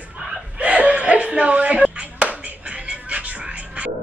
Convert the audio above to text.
There's no way.